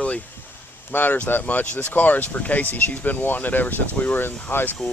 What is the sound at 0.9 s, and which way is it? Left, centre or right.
Speech, left.